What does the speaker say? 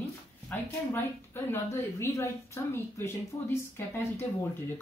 I can rewrite some equation for this capacitor voltage.